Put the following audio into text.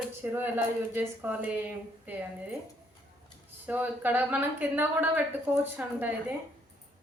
ఇచ్చారు, ఎలా యూజ్ చేసుకోవాలి ఏంటి అనేది. సో ఇక్కడ మనం కింద కూడా పెట్టుకోవచ్చు అంట ఇది.